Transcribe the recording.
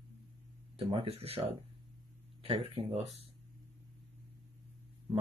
DeMarcus Rashad, Tiger King 2.